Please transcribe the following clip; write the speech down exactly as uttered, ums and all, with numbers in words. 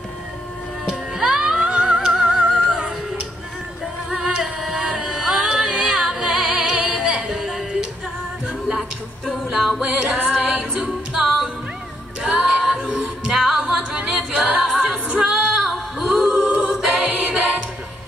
Oh yeah, baby. Like a fool, I went and stayed too long. Yeah. Now I'm wondering if your love's still strong. Ooh, baby.